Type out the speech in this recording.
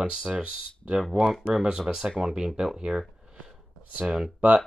Once there are rumors of a second one being built here soon. But